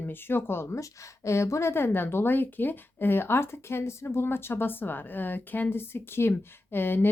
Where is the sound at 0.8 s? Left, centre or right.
Left.